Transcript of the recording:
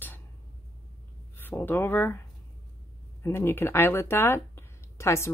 Fold over, and then you can eyelet that, tie some